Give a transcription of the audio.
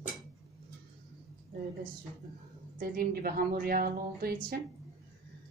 Öyle sürdüm. Dediğim gibi hamur yağlı olduğu için.